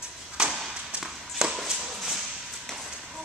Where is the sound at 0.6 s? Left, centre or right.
Centre.